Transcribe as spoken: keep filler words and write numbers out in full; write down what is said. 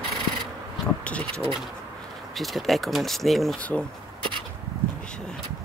Oh, het is echt wel... Precies, het gaat eigenlijk al aan het sneeuwen of zo. Dus, uh,